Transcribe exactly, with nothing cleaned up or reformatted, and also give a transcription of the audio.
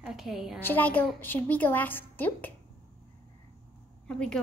Okay, uh... Should I go, should we go ask Duke? Have we go?